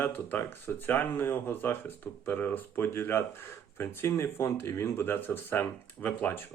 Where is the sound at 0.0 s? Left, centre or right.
Left.